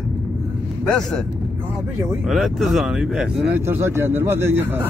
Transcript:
Bes e. Wele tu zanî bes. Zinay tirsa cendirme dengê xwe.